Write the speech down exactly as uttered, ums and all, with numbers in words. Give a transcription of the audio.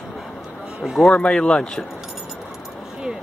A gourmet luncheon.